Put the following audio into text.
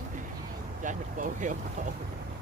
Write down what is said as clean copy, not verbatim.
ចាស់ពោខ្ញុំពោ។